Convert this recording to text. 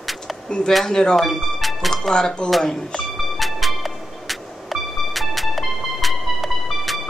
Inverno Irônico, por Clara Polanas.